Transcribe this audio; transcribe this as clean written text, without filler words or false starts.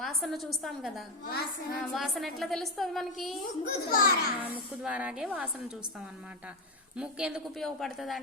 వాసన చూస్తాం కదా, వాసన ఎట్లా తెలుస్తుంది మనకి? ముక్కు ద్వారాగే వాసన చూస్తాం అన్నమాట. ముక్కు ఎందుకు ఉపయోగపడుతుంది?